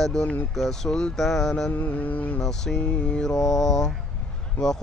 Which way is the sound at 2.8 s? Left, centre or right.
Left.